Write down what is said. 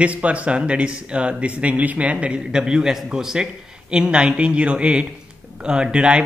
This person, that is, this is the Englishman, that is W.S. Gosset, in 1908 derived